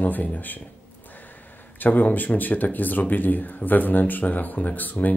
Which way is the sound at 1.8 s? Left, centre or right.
Left.